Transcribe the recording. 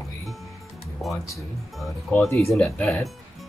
way you want to. The quality isn't that bad.